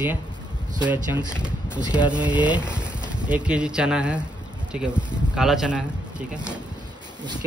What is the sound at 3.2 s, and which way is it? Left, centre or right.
Speech, centre.